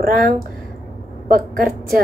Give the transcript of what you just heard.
pekerja.